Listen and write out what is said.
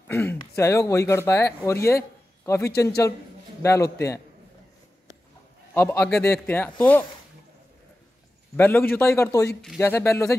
सहयोग वही करता है। और ये काफ़ी चंचल बैल होते हैं। अब आगे देखते हैं तो बैलों की जुताई करते हो जी, जैसे बैलों से।